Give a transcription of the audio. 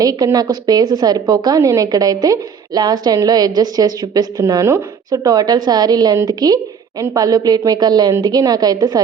ఇక్కడ నాకు స్పేస్ సరిపోక నేను ఇక్కడైతే లాస్ట్ ఎండ్లో అడ్జస్ట్ చేసి చూపిస్తున్నాను. సో టోటల్ శారీ లెంత్కి అండ్ పళ్ళు ప్లేట్ మేకర్ లెంత్కి నాకైతే.